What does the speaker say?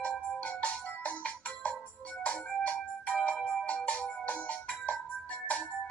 (no speech)